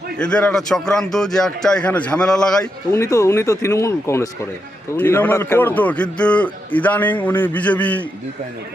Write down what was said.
এদের একটা চক্রান্ত যে একটা এখানে ঝামেলা লাগাই। তো উনি তো তৃণমূল কংগ্রেস করে, তো উনি হঠাৎ কেন? তৃণমূল করতো, কিন্তু ইদানিং উনি বিজেপি।